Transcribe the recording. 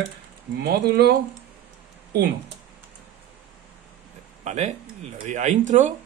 Módulo 1. ¿Vale? Le doy a intro.